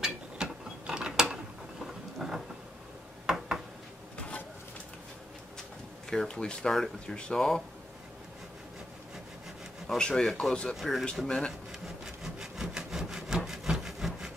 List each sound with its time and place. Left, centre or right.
0.0 s mechanisms: centre
2.1 s a sound: centre
6.0 s speech: centre
6.7 s speech: centre
9.9 s speech: centre
10.8 s speech: centre
11.2 s speech: centre
12.2 s sawing: centre
13.5 s wood: centre